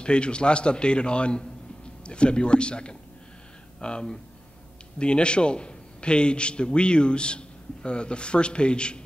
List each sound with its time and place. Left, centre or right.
0.0 s a man's voice: left